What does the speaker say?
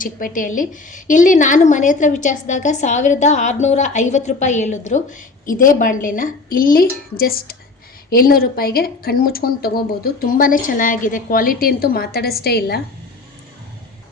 ಚಿಕ್ಕಪೇಟೆಯಲ್ಲಿ. ಇಲ್ಲಿ ನಾನು ಮನೆ ಹತ್ರ ವಿಚಾರಿಸಿದಾಗ 1650 ರೂಪಾಯಿ ಹೇಳಿದ್ರು ಇದೇ ಬಾಣಲಿನ. ಇಲ್ಲಿ ಜಸ್ಟ್ 700 ರೂಪಾಯಿಗೆ ಕಣ್ಮುಚ್ಕೊಂಡು ತೊಗೊಬೋದು. ತುಂಬಾ ಚೆನ್ನಾಗಿದೆ, ಕ್ವಾಲಿಟಿ ಅಂತೂ ಮಾತಾಡೋಷ್ಟೇ ಇಲ್ಲ.